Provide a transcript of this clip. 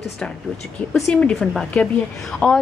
Start भी हो चुकी है। उसी में डिफरेंट बाकिया भी है और।